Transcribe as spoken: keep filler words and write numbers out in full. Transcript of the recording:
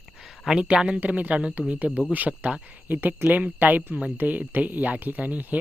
आणि त्यानंतर मित्रांनो, तुम्ही इथे बघू शकता, इथे क्लेम टाईपमध्ये इथे या ठिकाणी हे.